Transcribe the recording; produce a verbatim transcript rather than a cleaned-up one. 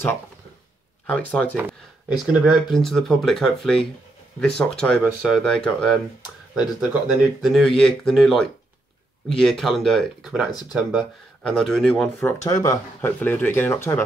Top. How exciting. It's gonna be opening to the public hopefully this October. So they got um they, they've got the new the new year the new like year calendar coming out in September, and they'll do a new one for October. Hopefully they'll do it again in October.